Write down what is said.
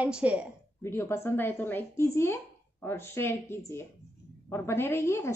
And share. Video पसंद आए तो लाइक कीजिए और शेयर कीजिए और बने रहिए।